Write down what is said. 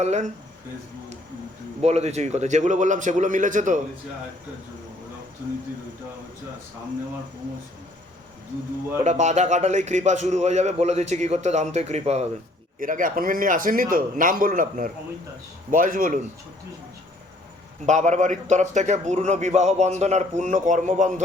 পারলেন? Facebook, YouTube. বলে দিচ্ছি কি কথা, যেগুলো বললাম সেগুলো মিলেছে তো? মিলেছে আরেকটার জন্য, ওই অর্থনীতির ওইটা হচ্ছে, আর সামনে আমার প্রমোশন দুবার। ওটা বাধা কাটালেই কৃপা শুরু হয়ে যাবে। বলে দিচ্ছি কি করতে, দাম থেকে কৃপা হবে। এর আগে অ্যাপয়েন্টমেন্ট নিয়ে আসেননি তো? নাম বলুন আপনার। অমিত দাস। বয়স বলুন। 36 বছর। বাবার বাড়ির তরফ থেকে পূর্ণ বিবাহ বন্ধন আর পূর্ণ কর্মবন্ধন।